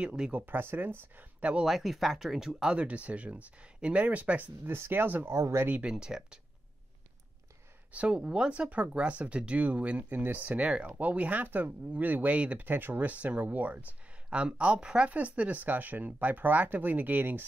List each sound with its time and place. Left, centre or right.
0.0 s speech: right
0.4 s speech: right
1.4 s speech: right
1.7 s speech: centre
2.7 s speech: right
4.7 s speech: right
5.3 s speech: right
5.8 s speech: centre
7.9 s speech: right